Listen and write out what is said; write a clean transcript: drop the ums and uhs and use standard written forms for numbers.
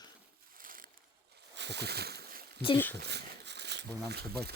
Покотив. Ну, пішли. Бо нам ще батько.